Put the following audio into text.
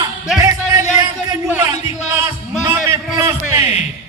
Best time yang kedua di kelas Mame Prospek.